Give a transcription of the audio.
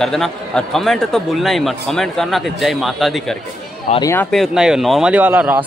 कर देना और कमेंट तो भूलना ही मत, कमेंट करना कि जय माता दी करके। और यहाँ पे उतना ही नॉर्मली वाला रास्ता।